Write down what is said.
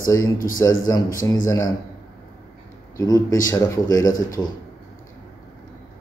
این دوست عزیزم بوسه می‌زنم. درود به شرف و غیرت تو.